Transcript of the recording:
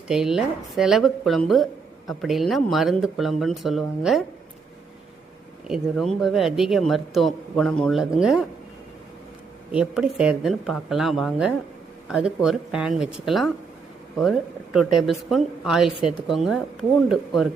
ஸ்டைலில் செலவு குழம்பு, அப்படி இல்லைன்னா மருந்து குழம்புன்னு சொல்லுவாங்க. இது ரொம்பவே அதிக மருத்துவ குணம் உள்ளதுங்க. எப்படி செய்கிறதுன்னு பார்க்கலாம் வாங்க. அதுக்கு ஒரு பேன் வச்சுக்கலாம். ஒரு 2 table spoon oil சேர்த்துக்கோங்க. பூண்டு ஒரு